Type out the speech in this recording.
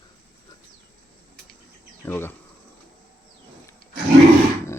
हे बघा.